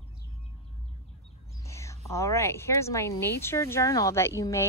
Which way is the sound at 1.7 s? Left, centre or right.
Centre.